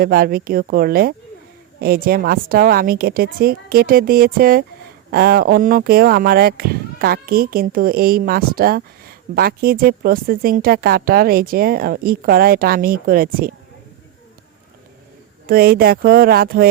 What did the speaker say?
Barbecue করলে। এই যে মাছটাও আমি কেটেছি, কেটে দিয়েছে অন্য কেউ, আমার এক কাকি, কিন্তু এই মাছটা বাকি যে প্রসেসিংটা কাটার, এই যে করা, এটা আমিই করেছি। তো এই দেখো রাত হয়ে।